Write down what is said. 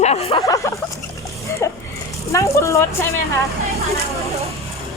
นั่งบนรถใช่ไหมคะ ใช่ค่ะนั่งบนรถ